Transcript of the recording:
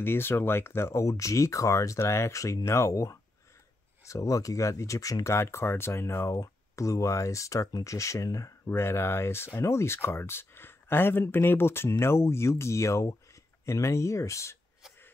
These are like the OG cards that I actually know. So look, you got Egyptian God cards I know. Blue Eyes, Dark Magician, Red Eyes. I know these cards. I haven't been able to know Yu-Gi-Oh! In many years.